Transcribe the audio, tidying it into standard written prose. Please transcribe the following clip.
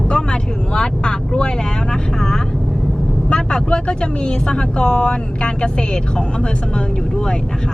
ก็มาถึงวัดป่ากล้วยแล้วนะคะ บ้านป่ากล้วยก็จะมีสหกรณ์การเกษตรของอำเภอเสมิงอยู่ด้วยนะคะ